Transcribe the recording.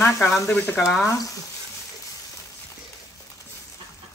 கலந்து விட்டுக்கலாம்.